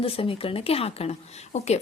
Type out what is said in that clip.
ಸಮೀಕರಣಕ್ಕೆ ಹಾಕೋಣ. ಓಕೆ.